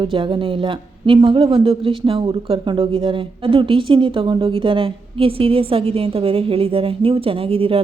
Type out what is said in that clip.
ಜಾಗನೇ ಇಲ್ಲ. ನಿಮ್ಮ ಮಗಳು ಬಂದು ಕೃಷ್ಣ ಊರಿಗೆ ಕರ್ಕೊಂಡೋಗಿದ್ದಾರೆ, ಅದು ಟೀಚಿನೇ ತಗೊಂಡೋಗಿದ್ದಾರೆ, ಹೀಗೆ ಸೀರಿಯಸ್ ಆಗಿದೆ ಅಂತ ಬೇರೆ ಹೇಳಿದ್ದಾರೆ. ನೀವು ಚೆನ್ನಾಗಿದ್ದೀರಾ?